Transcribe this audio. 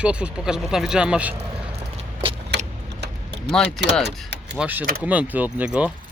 Otwórz, pokaż, bo tam widziałem, masz 98. Właśnie dokumenty od niego.